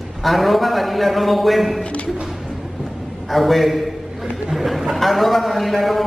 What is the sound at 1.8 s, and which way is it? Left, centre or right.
Speech, left.